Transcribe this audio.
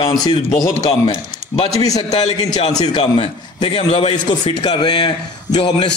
Chances बहुत कम है, बच भी सकता है लेकिन चांसेस कम है। देखिए हमजा भाई इसको फिट कर रहे हैं, जो हमने।